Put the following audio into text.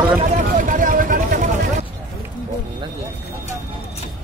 করবেন।